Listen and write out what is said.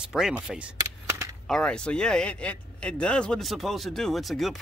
Spray in my face. All right, so yeah, it does what it's supposed to do. It's a good